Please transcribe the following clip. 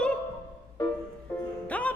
Da.